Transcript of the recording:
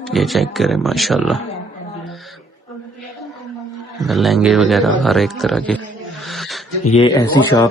ये चेक करें माशाल्लाह, लहंगे वगैरह हर एक तरह के। ये ऐसी शॉप।